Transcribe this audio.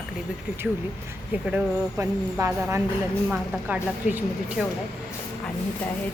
काकडी बिकडी ठेवली. इकडं पण बाजार आणलेला निम्मा अर्धा काढला, फ्रीजमध्ये ठेवला आहे. आणि इथं आहे.